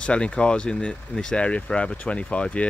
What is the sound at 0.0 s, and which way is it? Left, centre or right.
Speech, centre.